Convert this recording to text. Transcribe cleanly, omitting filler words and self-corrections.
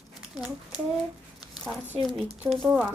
이렇게 다시 밑으로.